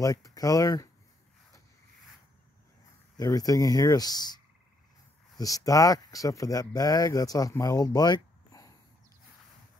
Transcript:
Like the color. Everything in here is stock except for that bag. That's off my old bike.